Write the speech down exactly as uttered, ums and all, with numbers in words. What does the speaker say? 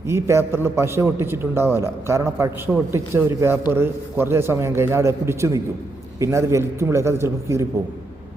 ഈ പേപ്പറിൽ പശ ഒട്ടിച്ചിട്ടുണ്ടാവില്ല. കാരണം പശ ഒട്ടിച്ച ഒരു പേപ്പർ കുറേ സമയം കഴിഞ്ഞാൽ അവിടെ പിടിച്ചു നിൽക്കും. പിന്നെ അത് വലിക്കുമ്പോഴേക്ക് അത് ചിലപ്പോൾ കീറിപ്പോകും.